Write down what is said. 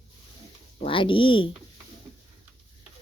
Wadi.